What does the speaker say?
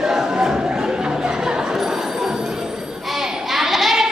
E allora.